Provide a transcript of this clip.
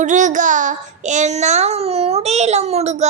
முருகா, என்னால் முடியல முருகா.